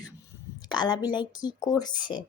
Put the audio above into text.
কালা বিলাই কি করছে।